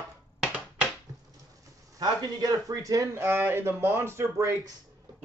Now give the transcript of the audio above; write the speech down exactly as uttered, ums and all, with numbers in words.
How can you get a free tin? Uh, in the Monster Breaks.